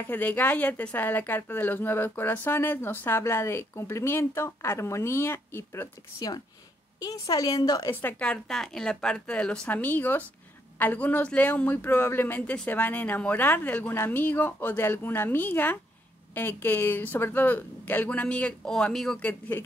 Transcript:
De Gaia te sale la carta de los nuevos corazones, nos habla de cumplimiento, armonía y protección. Y saliendo esta carta en la parte de los amigos, algunos Leo muy probablemente se van a enamorar de algún amigo o de alguna amiga, que sobre todo que alguna amiga o amigo que